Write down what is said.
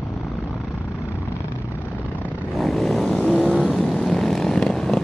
(no speech)